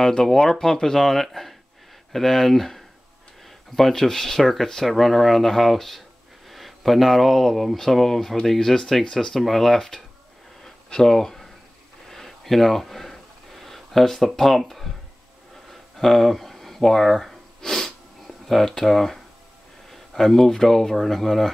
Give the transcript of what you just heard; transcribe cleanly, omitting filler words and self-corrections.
The water pump is on it, and then a bunch of circuits that run around the house, but not all of them. Some of them for the existing system I left. So, you know, that's the pump wire that I moved over, and I'm gonna